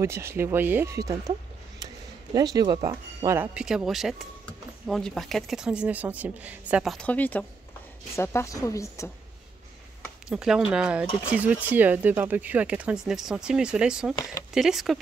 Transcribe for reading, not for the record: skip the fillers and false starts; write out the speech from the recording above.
Vous dire, je les voyais, fut un temps. Là, je les vois pas. Voilà, pic à brochette, vendu par 4,99 centimes. Ça part trop vite, hein. Ça part trop vite. Donc là, on a des petits outils de barbecue à 99 centimes et ceux-là, ils sont télescopiques.